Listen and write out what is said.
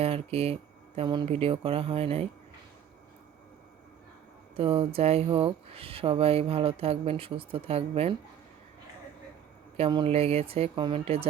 আর কি তেমন ভিডিও করা হয় নাই। তো যাই হোক, সবাই ভালো থাকবেন, সুস্থ থাকবেন। কেমন লেগেছে কমেন্টে।